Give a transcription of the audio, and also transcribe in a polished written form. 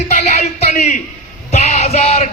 आयुक्तांनी 10,000.